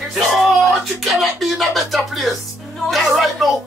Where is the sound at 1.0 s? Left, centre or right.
Centre.